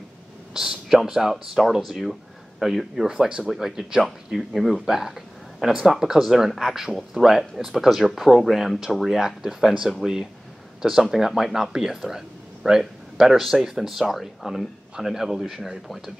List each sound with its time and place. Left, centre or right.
0.6 s speech: centre
3.1 s speech: centre
3.4 s speech: centre